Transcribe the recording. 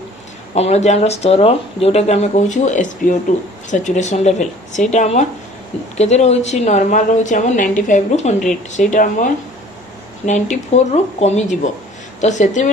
ଅମ୍ଳଜାନର ସ୍ତର, ଯେଉଁଟାକି ଆମେ କହୁଛୁ SpO2 saturation level, ସେଇଟା ଆମର କେତେ ରହୁଛି? ନର୍ମାଲ ରହୁଛି ଆମର 95ରୁ 100। ସେଇଟା ଆମର 94ରୁ କମିଯିବ, ତ ସେତେବେଳେ।